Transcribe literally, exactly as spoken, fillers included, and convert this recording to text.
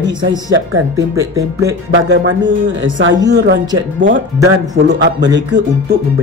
Jadi saya siapkan template-template bagaimana saya run chatbot dan follow up mereka untuk membeli.